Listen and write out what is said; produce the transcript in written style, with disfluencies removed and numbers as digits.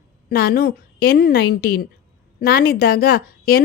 ನಾನು N19. ನಾನಿದ್ದಾಗ.